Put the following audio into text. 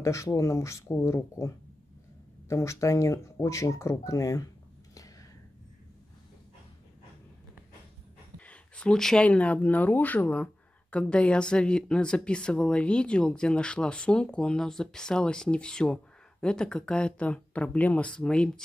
Подошло на мужскую руку, потому что они очень крупные. Случайно обнаружила, когда я записывала видео, где нашла сумку, она записалась не все. Это какая-то проблема с моим